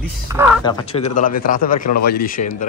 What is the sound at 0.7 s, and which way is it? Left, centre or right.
Speech, centre.